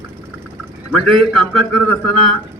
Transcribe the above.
मंडळी, कामकाज करत असताना.